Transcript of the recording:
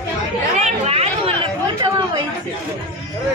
வாங்க, கூட்டமா போயிடுச்சு.